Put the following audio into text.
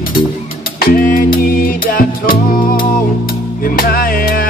M'anidaso ne maya.